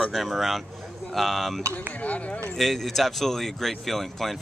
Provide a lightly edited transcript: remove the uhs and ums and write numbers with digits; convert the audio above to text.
Program around. It's absolutely a great feeling playing.